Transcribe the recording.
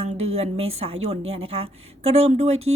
เดือนเมษายนเนี่ยนะคะ ก็เริ่มด้วยที่